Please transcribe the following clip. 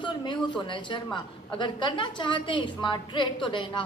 और मैं हूं सोनल शर्मा। अगर करना चाहते हैं स्मार्ट ट्रेड तो रहना।